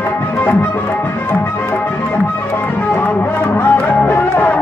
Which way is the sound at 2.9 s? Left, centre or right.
Left.